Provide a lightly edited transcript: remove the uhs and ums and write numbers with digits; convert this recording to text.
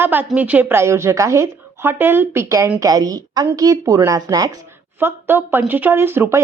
या बातमीचे प्रायोजक आहेत hotel pick and carry, Ankit Purna snacks, फक्त 45 रुपये.